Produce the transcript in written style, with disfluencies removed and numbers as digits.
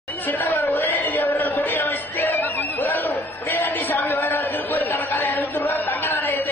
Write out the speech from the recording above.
சின்னவர் உதயநிதி அவர்கள் கொடியமைத்து முதல் உதயநிதி சாமி திருக்கோயில் கணக்காக அறிவித்துள்ளார். தங்க நாணயத்தை.